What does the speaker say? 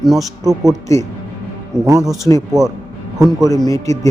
নষ্ট করতে গণধর্ষণের পর খুন করে মেয়েটির দেহ।